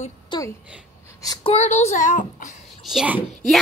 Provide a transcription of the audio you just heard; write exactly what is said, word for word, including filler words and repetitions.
Three. Squirtle's out. Yeah, yeah.